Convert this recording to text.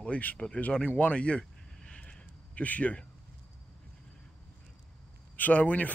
East, but there's only one of you. Just you. So when you